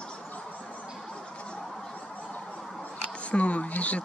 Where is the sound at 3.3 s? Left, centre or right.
Left.